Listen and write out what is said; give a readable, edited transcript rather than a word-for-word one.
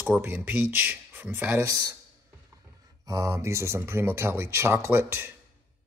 Scorpion Peach from Faddis. These are some Primotalii chocolate.